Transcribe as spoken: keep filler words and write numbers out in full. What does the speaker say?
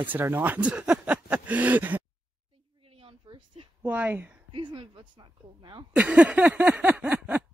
Likes it or not. Thank you for getting on first. Why? Because my butt's not cold now.